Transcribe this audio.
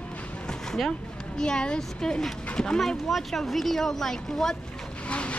Yeah? Yeah, that's good. I might watch a video like what.